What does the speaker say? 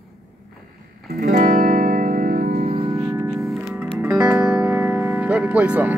Go ahead and play something.